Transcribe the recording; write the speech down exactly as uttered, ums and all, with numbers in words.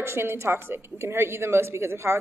Extremely toxic and can hurt you the most because of how.